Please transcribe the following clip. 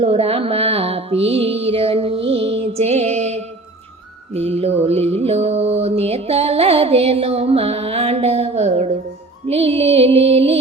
રામા પીરની જય. લીલો લીલો નેતલ દેનો માંડવડો, લીલી લીલી.